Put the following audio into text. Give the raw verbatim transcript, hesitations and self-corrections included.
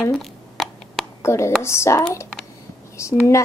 Go to this side. He's not.